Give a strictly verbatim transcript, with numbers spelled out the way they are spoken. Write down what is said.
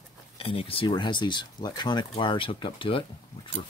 And you can see where it has these electronic wires hooked up to it, which we're